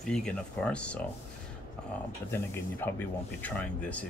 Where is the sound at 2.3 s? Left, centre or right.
Centre.